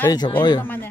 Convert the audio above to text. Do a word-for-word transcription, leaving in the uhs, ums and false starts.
Sí, Chocoyo.